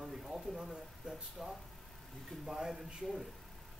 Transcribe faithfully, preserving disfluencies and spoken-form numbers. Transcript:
Already halted on that, that stock, you can buy it and short it.